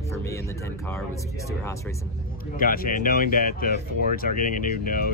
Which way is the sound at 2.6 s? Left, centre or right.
Left.